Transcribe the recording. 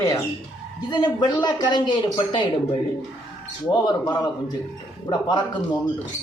ഇതിന് വെള്ള കലങ്കയിൽ പെട്ടയിടുമ്പോൾ ഓവർ പറവ കുഞ്ച് കിട്ടും. ഇവിടെ പറക്കുന്നുണ്ട്.